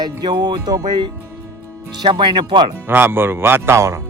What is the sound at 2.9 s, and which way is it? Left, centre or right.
Speech, right.